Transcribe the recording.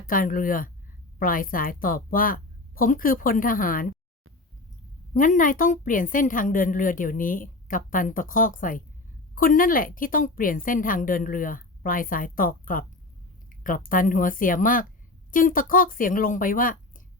การเรือ ปลายสายตอบว่า ผมคือพลทหาร งั้นนายต้องเปลี่ยนเส้นทางเดินเรือเดี๋ยวนี้ กัปตันตะคอกใส่ คุณนั่นแหละที่ต้องเปลี่ยนเส้นทางเดินเรือ ปลายสายตอบกลับ กัปตันหัวเสียมาก จึงตะคอกเสียงลงไปว่า